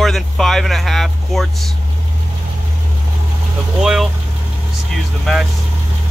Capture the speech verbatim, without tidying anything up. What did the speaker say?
More than five and a half quarts of oil. Excuse the mess.